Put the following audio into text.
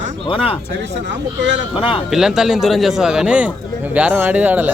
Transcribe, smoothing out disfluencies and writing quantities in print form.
ఓనా? పిల్లని తల్లిని దూరం చేస్తావా కానీ మేము బేరం ఆడేది ఆడలే.